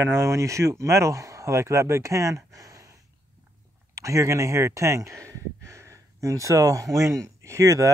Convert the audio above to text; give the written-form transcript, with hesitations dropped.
Generally, when you shoot metal like that big can, you're going to hear a ting. And so when you hear that,